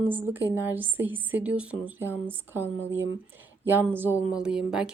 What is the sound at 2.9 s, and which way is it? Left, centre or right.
Speech, right.